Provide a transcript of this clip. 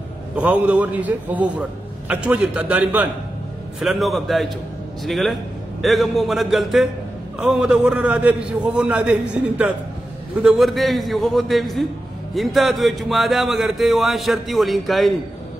Yookaan mudawwar dhiisee kofoo fudhadhu. Achuma jirta, addaan hin baane, filannoo qabdaa jechuudha. Isin galee eega immoo mana galtee amma mudawwar narraa deebisii, kofoon naa deebisiin hin taatu. Mudawwar deebisii, kofoon deebisii hin taatu jechuudha. Maadaama gartee waan shartii waliin kaayiniin.